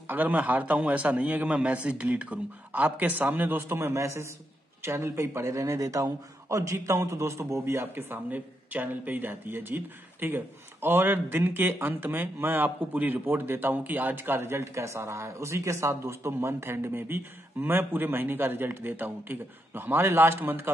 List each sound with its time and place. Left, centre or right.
0.0 s a man's voice: right